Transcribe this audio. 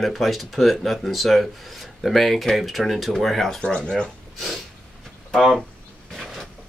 No place to put nothing, so the man cave is turned into a warehouse right now.